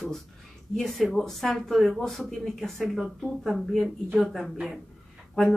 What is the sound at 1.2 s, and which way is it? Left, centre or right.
A woman's voice, centre.